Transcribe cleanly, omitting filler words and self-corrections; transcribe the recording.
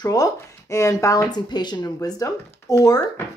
And balancing patience and wisdom, or